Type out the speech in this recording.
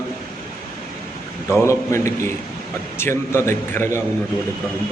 డెవలప్మెంట్కి అత్యంత దగ్గరగా ఉన్నటువంటి ప్రాంతం.